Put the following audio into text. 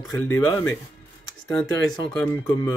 Le débat, mais c'était intéressant quand même comme.